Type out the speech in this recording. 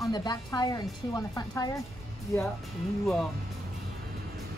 On the back tire and two on the front tire? Yeah, you.